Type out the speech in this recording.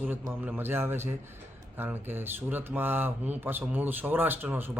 સુરતમાં અમને મજા આવે છે, કારણ કે સુરતમાં હું પાછો મૂળ સૌરાષ્ટ્રનો છું.